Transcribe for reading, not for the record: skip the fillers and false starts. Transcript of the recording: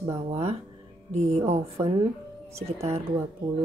Bawah di oven sekitar 20.